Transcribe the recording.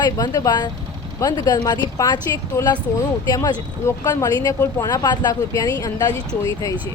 બંધ ઘરમાંથી 5 એક તોલા સોનું તેમજ રોકડ મળીને કુલ 4.75 લાખ રૂપિયાની અંદાજિત ચોરી થઈ છે.